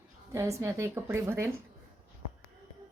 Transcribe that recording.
त्यावेळेस मी आता हे कपडे भरेल.